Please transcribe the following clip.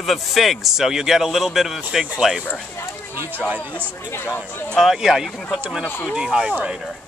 Of figs, so you get a little bit of a fig flavor. Can you dry these? You can dry them, right? Yeah, you can put them in a food dehydrator.